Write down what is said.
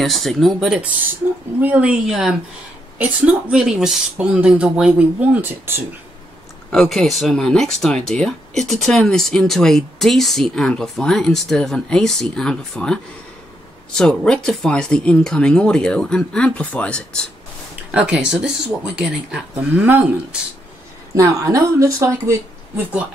Signal, but it's not really responding the way we want it to. Okay, so my next idea is to turn this into a DC amplifier instead of an AC amplifier, so it rectifies the incoming audio and amplifies it. Okay, so this is what we're getting at the moment. Now, I know it looks like we've got